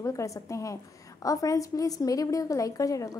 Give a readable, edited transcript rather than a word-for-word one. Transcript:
कर सकते हैं। और फ्रेंड्स, प्लीज़ मेरी वीडियो को लाइक कर चैनल को।